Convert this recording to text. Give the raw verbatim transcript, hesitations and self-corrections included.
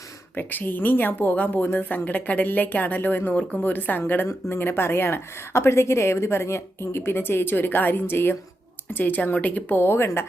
പക്ഷേ ഇനി ഞാൻ പോകാൻ പോകുന്നത് സങ്കടക്കടലിലേക്കാണല്ലോ എന്ന് ഓർക്കുമ്പോൾ ഒരു സങ്കടം എന്നിങ്ങനെ പറയാണ്. അപ്പോഴത്തേക്ക് രേവതി പറഞ്ഞ്, എങ്കിൽ പിന്നെ ചേച്ചി ഒരു കാര്യം ചെയ്യും, ചേച്ചി അങ്ങോട്ടേക്ക് പോകണ്ട.